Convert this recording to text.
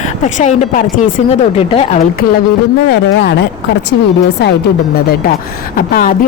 പക്ഷെ അതിന്റെ പർച്ചേസിങ് തൊട്ടിട്ട് അവൾക്കുള്ള വിരുന്ന് വരെയാണ് കുറച്ച് വീഡിയോസായിട്ട് ഇടുന്നത് കേട്ടോ. അപ്പോൾ ആദ്യം.